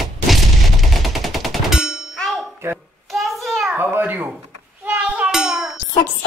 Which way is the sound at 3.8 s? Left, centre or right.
Right.